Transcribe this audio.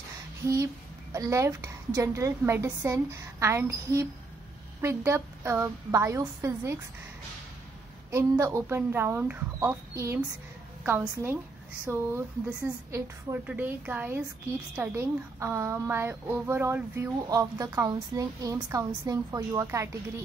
He left general medicine and he picked up biophysics in the open round of AIIMS counseling. So this is it for today, guys. Keep studying. My overall view of the counseling, AIIMS counseling for your category.